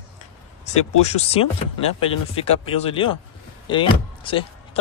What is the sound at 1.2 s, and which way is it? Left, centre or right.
Speech, centre.